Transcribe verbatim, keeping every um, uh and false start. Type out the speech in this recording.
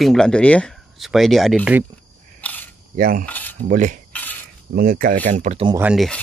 Pula untuk dia supaya dia ada drip yang boleh mengekalkan pertumbuhan dia.